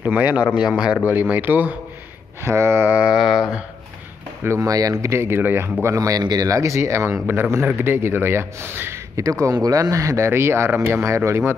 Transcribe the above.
Lumayan arm Yamaha R25 itu lumayan gede gitu loh ya. Bukan lumayan gede lagi sih, emang benar-benar gede gitu loh ya. Itu keunggulan dari arm Yamaha R25.